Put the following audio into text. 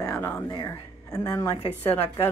That on there. And then, like I said, I've got